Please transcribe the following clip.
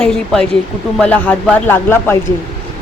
राहिली पाहिजे, कुटुंबाला हातभार लागला पाहिजे.